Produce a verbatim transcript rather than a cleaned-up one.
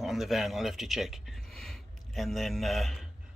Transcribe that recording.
On the van. I'll have to check. And then uh,